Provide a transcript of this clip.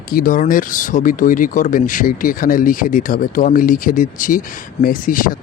কী ধরনের ছবি তৈরি করবেন সেইটি এখানে লিখে দিতে হবে। তো আমি লিখে দিচ্ছি মেসির সাথে।